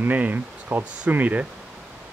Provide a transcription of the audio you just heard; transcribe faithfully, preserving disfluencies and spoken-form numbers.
Name. It's called Sumire.